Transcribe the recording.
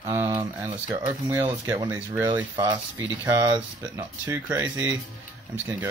And let's go open wheel. Let's get one of these really fast, speedy cars, but not too crazy. I'm just going to go